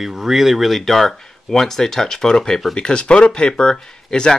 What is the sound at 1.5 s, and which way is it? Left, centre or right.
Speech, centre.